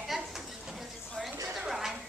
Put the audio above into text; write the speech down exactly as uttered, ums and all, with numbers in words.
Got to see because according to the rhyme,